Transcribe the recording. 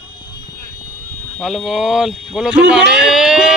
ভালো বল, গোল হতে পারে।